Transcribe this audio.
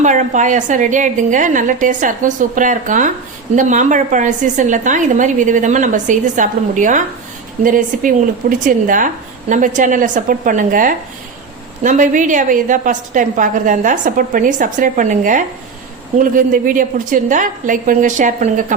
மாம்பழம் பாயாசம் ரெடி ஆகிடுதுங்க. நல்ல டேஸ்ட்டாக இருக்கும், சூப்பராக இருக்கும். இந்த மாம்பழ பழம் சீசனில் தான் இது மாதிரி விதவிதமாக நம்ம செய்து சாப்பிட முடியும். இந்த ரெசிபி உங்களுக்கு பிடிச்சிருந்தா நம்ம சேனலை சப்போர்ட் பண்ணுங்கள். நம்ம வீடியோவை இதான் ஃபஸ்ட் டைம் பார்க்குறதா இருந்தால் சப்போர்ட் பண்ணி சப்ஸ்கிரைப் பண்ணுங்கள். உங்களுக்கு இந்த வீடியோ பிடிச்சிருந்தா லைக் பண்ணுங்கள், ஷேர் பண்ணுங்கள்.